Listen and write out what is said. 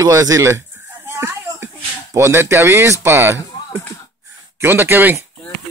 Algo decirle. Ponete avispa. ¿Qué onda, Kevin?